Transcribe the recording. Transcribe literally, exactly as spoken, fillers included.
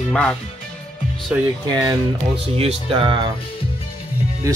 Mac, so you can also use the this.